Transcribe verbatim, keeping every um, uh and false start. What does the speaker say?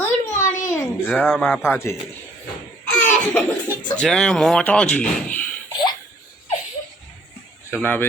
Good morning. જય માતાજી, જય માતાજી. શમનાબેન.